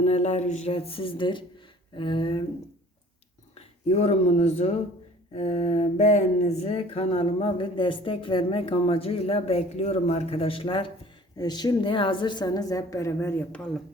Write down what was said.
Aboneler ücretsizdir. Yorumunuzu, beğeninizi kanalıma bir destek vermek amacıyla bekliyorum arkadaşlar. Şimdi hazırsanız hep beraber yapalım.